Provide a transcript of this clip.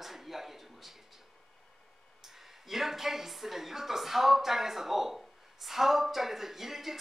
것을 이야기해 준 것이겠죠. 이렇게 있으면 이것도 사업장에서 일직.